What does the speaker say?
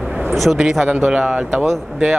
Se utiliza tanto el altavoz de